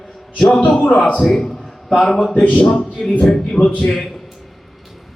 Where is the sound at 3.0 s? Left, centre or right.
Centre.